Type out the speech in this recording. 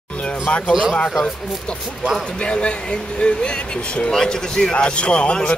Macro smaak ook. Om op dat voetpad te bellen en Dus Maar had je gezien ja, het is gewoon een andere.